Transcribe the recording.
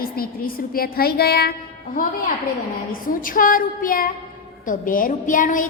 20 ને 30 રૂપિયા થઈ ગયા. હવે આપણે બનાવીશું 6 રૂપિયા. તો 2 રૂપિયાનો એક.